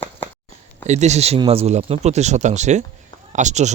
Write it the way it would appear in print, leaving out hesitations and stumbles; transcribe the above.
এই দেশি শিং মাছগুলো আপনার প্রতি শতাংশে 800।